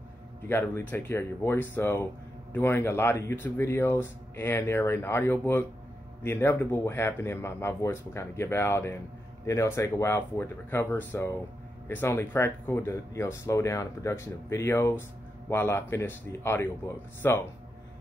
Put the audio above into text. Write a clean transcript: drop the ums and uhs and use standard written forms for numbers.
You got to really take care of your voice. So doing a lot of YouTube videos and narrating the audiobook, the inevitable will happen and my voice will kind of give out, and then it'll take a while for it to recover. So it's only practical to, slow down the production of videos while I finish the audiobook. So